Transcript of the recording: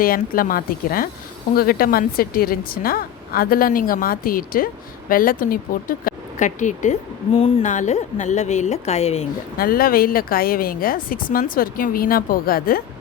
ஏனத்தில் மாற்றிக்கிறேன். உங்கள்கிட்ட மண் சட்டி இருந்துச்சுன்னா அதில் நீங்கள் மாற்றிட்டு வெள்ளை துணி போட்டு கட்டிட்டு 3 நாள் நல்ல வெயிலில் காய வைங்க. நல்லா வெயிலில் காய வைங்க. 6 மந்த்ஸ் வரைக்கும் வீணாக போகாது.